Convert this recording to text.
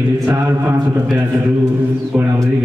4-5वटा ब्याचहरू बढाउँदै।